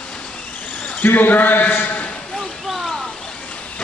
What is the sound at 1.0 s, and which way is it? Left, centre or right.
A man's voice, left.